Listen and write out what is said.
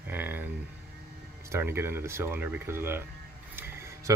And starting to get into the cylinder because of that. So.